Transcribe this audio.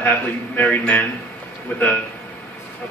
Happily married man with a